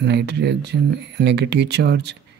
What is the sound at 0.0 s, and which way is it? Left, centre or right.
Speech, right.